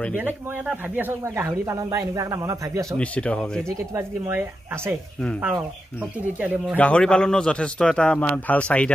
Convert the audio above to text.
বেলেগ মই এটা ভাবি আছো, গাহৰি পালন বা এনেকুৱা এটা মনত ভাবি আছো। নিশ্চিতভাৱে। যদি কেতিয়াবা যদি মই আছে পাৰোঁ শক্তি, তেতিয়াহ'লে মই গাহৰি পালনো যথেষ্ট এটা ভাল চাহিদা।